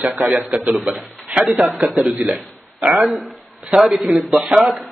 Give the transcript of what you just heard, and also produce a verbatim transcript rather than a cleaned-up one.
አካባቢ ያስከትሉበታል። ሐዲስ አስከተሉ እዚህ ላይ። عن ثابت بن الضحاك.